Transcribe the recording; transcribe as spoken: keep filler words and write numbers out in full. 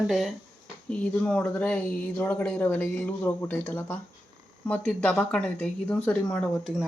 ಇದು ನೋಡಿದ್ರೆ ಇದ್ರೊಳಗಡೆ ಇರೋವೆಲ್ಲ ಇಲ್ಲಿ ಉದುರೋಗ್ಬಿಟ್ಟೈತಲ್ಲಪ್ಪ. ಮತ್ತು ಇದು ದಬಾಕೊಂಡೈತೆ. ಇದನ್ನು ಸರಿ ಮಾಡೋ ಹೊತ್ತಿಗೆ.